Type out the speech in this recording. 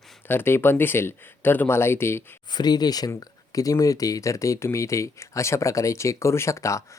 तर ते पण दिसेल. तर तुम्हाला इथे फ्री रेशन किती मिळते, तर ते तुम्ही इथे अशा प्रकारे चेक करू शकता.